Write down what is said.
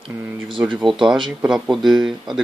Um divisor de voltagem para poder adequar.